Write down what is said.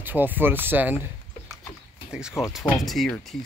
12-foot Ascend. I think it's called a 12T or T.